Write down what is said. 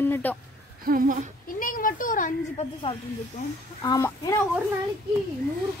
தின்னுட்டோம். ஆமாம், இன்னைக்கு மட்டும் ஒரு 5-10 சாப்பிட்டு இருந்திருக்கோம். ஆமாம், ஏன்னா ஒரு நாளைக்கு 100.